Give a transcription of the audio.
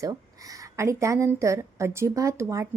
आणि त्यानंतर अजिबात वाट.